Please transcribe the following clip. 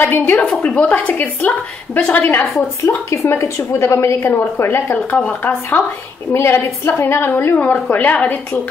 غادي نديرو فوق البوطه حتى كيتسلق باش غادي نعرفوه تسلق. كيف ما كتشوفوا دابا ملي كنوركو عليها كنلقاوها قاصحة، ملي غادي تسلق لينا غنوليو نوركو عليها غادي.